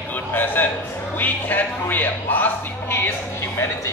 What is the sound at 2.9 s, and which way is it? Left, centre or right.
Music, left.